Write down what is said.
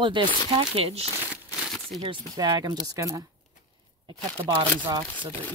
All of this packaged. Let's see, here's the bag. I cut the bottoms off so they're